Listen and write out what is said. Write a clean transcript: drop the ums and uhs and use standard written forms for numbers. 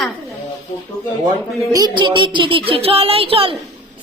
দিচ্ছি দিচ্ছি দিচ্ছি, চল এই চল।